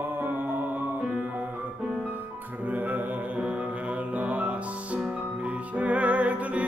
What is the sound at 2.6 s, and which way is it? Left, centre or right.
Music, right.